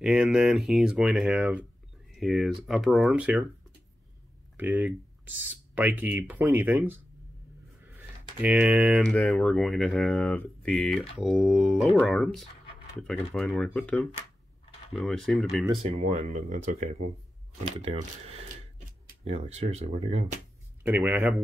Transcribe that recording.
And then he's going to have his upper arms here. Big, spiky, pointy things. And then we're going to have the lower arms, if I can find where I put them. Well, I seem to be missing one, but that's okay. We'll hunt it down. Yeah, like seriously, where'd it go? Anyway, I have